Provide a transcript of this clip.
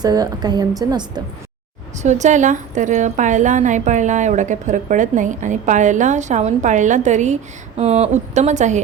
असं काही आमचं नसतं. सो चला तर, पाळला नाही पाळला एवढा काही फरक पडत नाही आणि पाळला, श्रावण पाळला तरी उत्तमच आहे.